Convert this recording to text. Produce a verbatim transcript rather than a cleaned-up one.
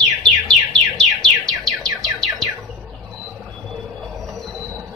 (no speech)